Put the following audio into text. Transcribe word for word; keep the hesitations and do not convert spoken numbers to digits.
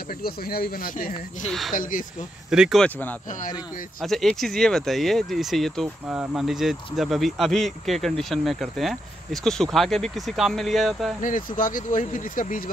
पेटुआ सोहिना भी बनाते हैं तल के इसको। रिकवच बनाते हैं। हाँ, रिकवच। अच्छा, एक चीज़ ये बताइए, इसे ये तो मान लीजिए जब अभी अभी के कंडीशन में करते हैं, इसको सुखा के भी किसी काम में लिया जाता है? नहीं नहीं, सुखा के तो वही फिर इसका बीज।